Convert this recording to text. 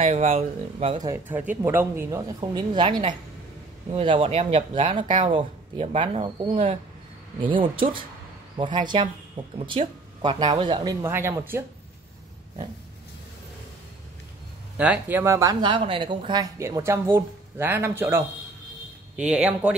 Này vào cái thời tiết mùa đông thì nó sẽ không đến giá như này. Nhưng bây giờ bọn em nhập giá nó cao rồi thì em bán nó cũng như một chút, 100-200 một chiếc. Quạt nào bây giờ cũng lên 100-200 một chiếc. Đấy. Đấy thì em bán giá con này là công khai, điện 100V, giá 5 triệu đồng. Thì em có.